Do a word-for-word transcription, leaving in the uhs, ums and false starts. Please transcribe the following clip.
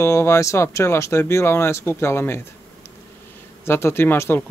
Ovaj, sva pčela što je bila, ona je skupljala med. Zato ti imaš toliko.